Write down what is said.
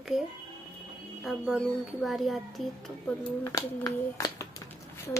के अब बलून की बारी आती है, तो बलून के लिए।